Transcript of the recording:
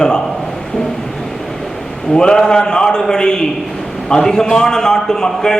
உலக நாடுகளில் அதிகமான நாட்டு மக்கள்.